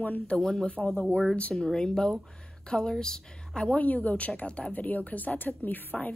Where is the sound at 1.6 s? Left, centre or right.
Centre.